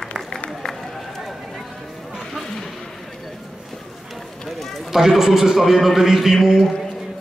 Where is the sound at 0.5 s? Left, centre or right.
Centre.